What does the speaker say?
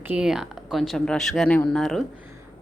కొంచెం రష్గానే ఉన్నారు.